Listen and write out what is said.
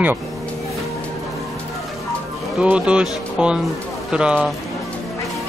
Todos contra.